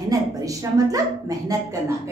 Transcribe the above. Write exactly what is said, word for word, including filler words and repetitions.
मेहनत, परिश्रम मतलब मेहनत करना।